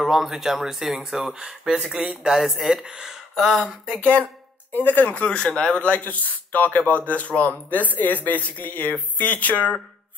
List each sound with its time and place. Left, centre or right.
0.0 s speech: centre
3.3 s speech: centre
4.7 s speech: left